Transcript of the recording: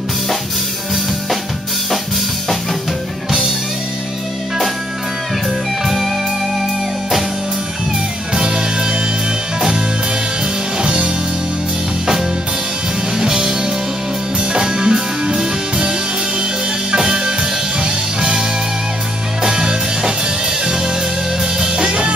(no speech)